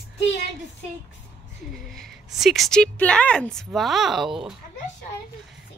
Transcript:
360. 60 plants. Wow. I'm not sure if it's